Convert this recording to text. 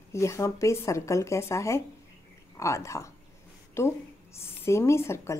यहाँ पे सर्कल कैसा है, आधा, तो सेमी सर्कल।